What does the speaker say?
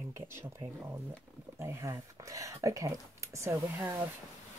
get shopping on what they have. Okay, so we have.